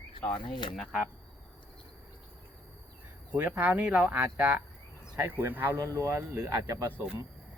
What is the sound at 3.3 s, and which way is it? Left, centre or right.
Speech, centre.